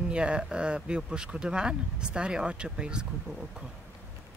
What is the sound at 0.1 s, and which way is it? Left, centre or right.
Speech, centre.